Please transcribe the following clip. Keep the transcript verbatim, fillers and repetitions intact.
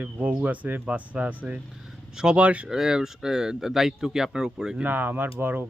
বউ আছে, বাচ্চা আছে। সবার আহ, আহ, দায়িত্ব কি আপনার উপরে কি? না, আমার বড়।